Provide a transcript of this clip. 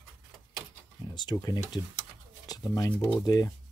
And it's still connected to the main board there.